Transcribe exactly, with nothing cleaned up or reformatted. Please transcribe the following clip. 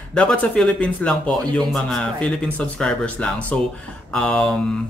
Dapat sa Philippines lang po Philippine yung mga Philippine subscribers lang. So, um,